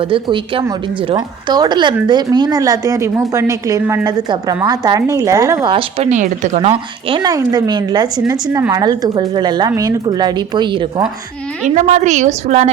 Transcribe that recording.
குயிக்காக முடிஞ்சிரும். தோடுலேருந்து மீன் எல்லாத்தையும் ரிமூவ் பண்ணி க்ளீன் பண்ணதுக்கு அப்புறமா தண்ணியில் நல்லா வாஷ் பண்ணி எடுத்துக்கணும். ஏன்னா இந்த மீனில் சின்ன சின்ன மணல் துகள்கள் எல்லாம் மீனுக்குள்ளாடி போய் இருக்கும். இந்த மாதிரி யூஸ்ஃபுல்லான